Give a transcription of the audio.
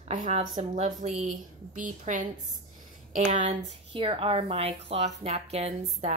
I have some lovely bee prints, and here are my cloth napkins that